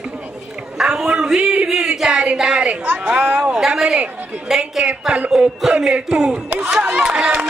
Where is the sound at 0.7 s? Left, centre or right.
Centre.